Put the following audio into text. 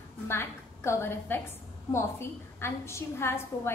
MAC, Cover FX, Morphe, and she has provided.